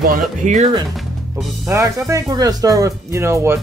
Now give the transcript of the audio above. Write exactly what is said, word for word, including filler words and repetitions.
On up here and open some packs. I think we're gonna start with, you know what,